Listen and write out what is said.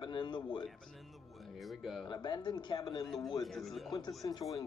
In the woods. Here we go. An abandoned cabin in the woods is the quintessential.